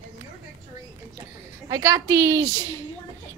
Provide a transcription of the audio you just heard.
I got these.